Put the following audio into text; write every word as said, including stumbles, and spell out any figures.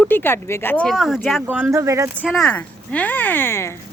ফুটি কাটবে গাছের। ও, যা গন্ধ বেরোচ্ছে না। হ্যাঁ।